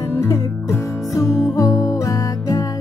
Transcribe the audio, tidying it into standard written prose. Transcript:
Neko, Suho.